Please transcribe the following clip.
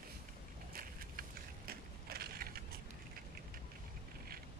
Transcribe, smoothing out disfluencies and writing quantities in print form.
(no speech)